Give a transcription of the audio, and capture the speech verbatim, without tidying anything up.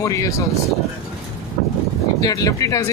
More years also. If they had left it as